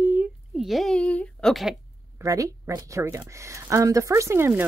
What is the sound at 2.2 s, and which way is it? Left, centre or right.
Speech, right.